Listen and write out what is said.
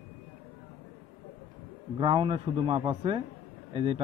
গ্রাউন্ডের শুধু মাপ আছে, এই যে এটা।